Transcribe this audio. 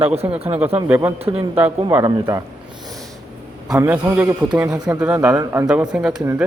생각하는 것은 매번 틀린다고 말합니다. 반면 성적이 보통인 학생들은 나는 안다고 생각했는데.